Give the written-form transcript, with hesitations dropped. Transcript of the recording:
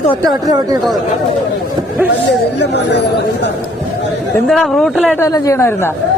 ഒറ്റ വെട്ടിനെ വെട്ടിയിട്ടത്. എന്താടാ ബ്രൂട്ടലായിട്ട് വല്ലതും ചെയ്യണമായിരുന്നാ?